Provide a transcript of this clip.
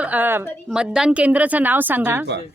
मतदान केंद्राचं नाव सांगा.